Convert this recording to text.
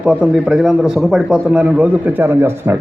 పోతుంది, ప్రజలందరూ సుఖపడిపోతున్నారని రోజు ప్రచారం చేస్తున్నాడు.